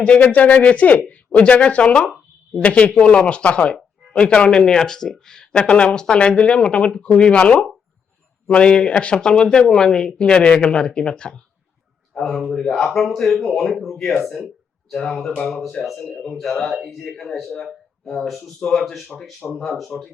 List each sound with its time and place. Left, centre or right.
0.2 s speech: left
4.5 s speech: centre
12.1 s a man's voice: centre
18.6 s speech: centre
19.5 s a man's voice: centre